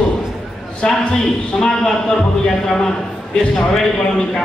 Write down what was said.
साँच्चै समाजवादतर्फको यात्रामा देशलाई अगाडि बढाउने काम।